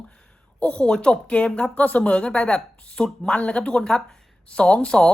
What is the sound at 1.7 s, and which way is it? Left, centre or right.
A woman's voice, left.